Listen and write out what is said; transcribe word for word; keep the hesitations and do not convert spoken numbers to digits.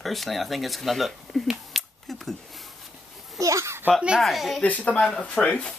Personally, I think it's going to look poo-poo. Yeah. But now, this is the moment of truth.